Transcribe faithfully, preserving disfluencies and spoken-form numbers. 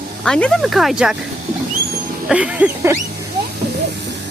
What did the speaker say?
Anne de mi kayacak?